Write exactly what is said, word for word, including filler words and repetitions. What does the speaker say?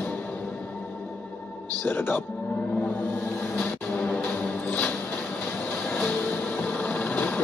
Set it up.